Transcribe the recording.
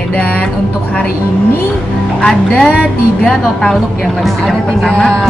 Dan untuk hari ini ada tiga total look ya, Mbak. Ada tiga.